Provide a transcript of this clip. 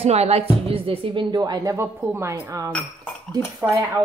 Know I like to use this, even though I never pull my deep fryer out.